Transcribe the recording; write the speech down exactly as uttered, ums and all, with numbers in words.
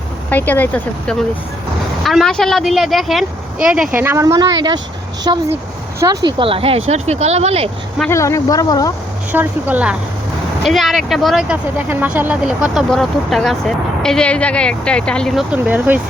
পাইকা যাইতেছে মরিচ। আর মাশাল্লাহ দিলে দেখেন, এই দেখেন, আমার মনে হয় এটা সবজি সরফি কলা, হ্যাঁ সরফি কলা বলে। মাশাল্লাহ অনেক বড় বড় সরফি কলা। এই যে আরেকটা বড় হইতাছে দেখেন, মাশাল্লাহ দিলে কত বড় তুরটা গাছে। এই যে এই জায়গায় একটা, এটা হালি নতুন বের হয়েছে।